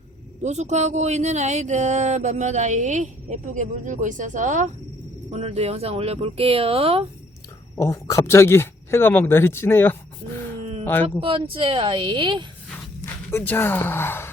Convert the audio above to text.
노숙하고 있는 아이들 몇몇 아이 예쁘게 물들고 있어서 오늘도 영상 올려볼게요. 갑자기 해가 막 내리치네요. 아이고. 첫 번째 아이. 으자.